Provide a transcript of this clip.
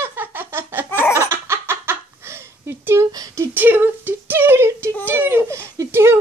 Do do do do do do do do do.